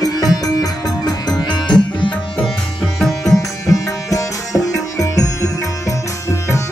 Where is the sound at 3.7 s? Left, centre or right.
Left.